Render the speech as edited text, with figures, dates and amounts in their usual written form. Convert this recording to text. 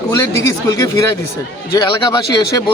স্কুলের দিকে স্কুলকে ফিরাই দিছে, যে এলাকাবাসী এসে।